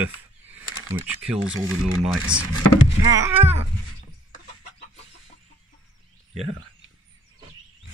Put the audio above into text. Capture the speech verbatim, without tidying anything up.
Which kills all the little mites. Yeah.